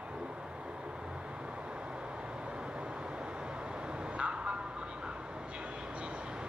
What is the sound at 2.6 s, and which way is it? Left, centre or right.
Vehicle, right.